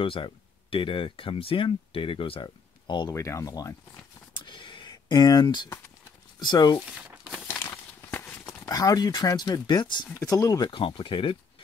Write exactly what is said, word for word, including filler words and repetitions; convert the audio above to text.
Goes out. Data comes in, data goes out, all the way down the line. And so how do you transmit bits? It's a little bit complicated.